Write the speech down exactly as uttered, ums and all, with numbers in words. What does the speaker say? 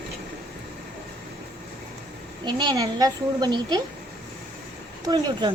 எண்ணெயை நல்லா சூடு பண்ணிக்கிட்டு புழிஞ்சு விட்டுறணும்.